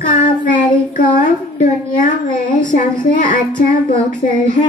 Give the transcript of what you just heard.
का Mary com दुनिया में सबसे अच्छा बॉक्सर है।